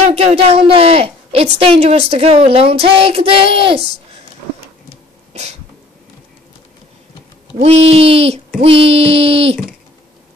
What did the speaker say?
Don't go down there! It's dangerous to go alone. Take this! Wee! Wee!